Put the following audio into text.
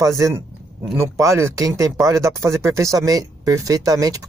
Fazer no Palio, quem tem Palio dá pra fazer perfeitamente, perfeitamente.